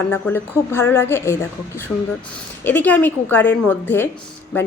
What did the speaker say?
রান্না করলে খুব ভালো লাগে। এই দেখো কি সুন্দর। এদিকে আমি কুকারের মধ্যে।